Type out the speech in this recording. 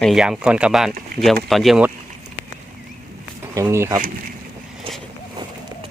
นี่ยามก่อนกลับบ้านเยี่ยมตอนเยี่ยมมด ยังมีครับ